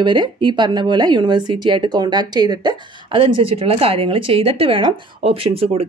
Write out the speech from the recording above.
ഈ പറഞ്ഞ പോലെ യൂണിവേഴ്സിറ്റിയായിട്ട് കോൺടാക്ട് ചെയ്തിട്ട് അതനുസരിച്ചിട്ടുള്ള കാര്യങ്ങൾ ചെയ്തിട്ട് വേണം ഓപ്ഷൻസ് കൊടുക്കാൻ.